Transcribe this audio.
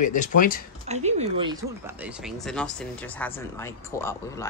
At this point. I think we've already talked about those things, and Austin just hasn't like caught up with life.